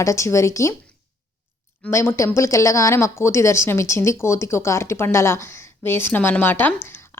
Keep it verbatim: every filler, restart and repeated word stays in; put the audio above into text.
చివరికి మేము టెంపుల్కి వెళ్ళగానే మాకు కోతి దర్శనం ఇచ్చింది. కోతికి ఒక అరటి పండు అలా వేసినాం అనమాట.